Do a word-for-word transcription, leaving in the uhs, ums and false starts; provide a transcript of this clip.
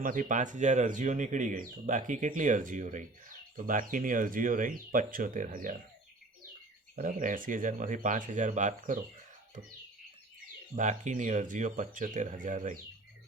માંથી પાંચ હજાર અરજીઓ નીકળી ગઈ, તો બાકી કેટલી અરજીઓ રહી? તો બાકીની અરજીઓ રહી પચોતેર હજાર, બરાબર? એંસી હજારમાંથી પાંચ હજાર બાદ કરો તો બાકીની અરજીઓ પચોતેર હજાર રહી.